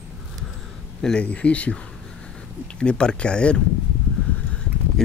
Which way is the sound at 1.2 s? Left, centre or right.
Left.